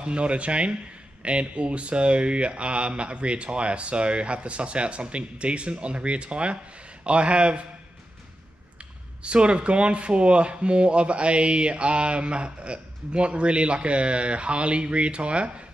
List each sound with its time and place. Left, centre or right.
0.0 s speech: right
9.2 s speech: right